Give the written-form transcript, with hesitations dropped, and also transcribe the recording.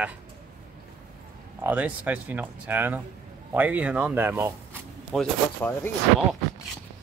Oh, this is supposed to be nocturnal. Why are you even on there, moth? What is it, a butterfly? I think it's a moth.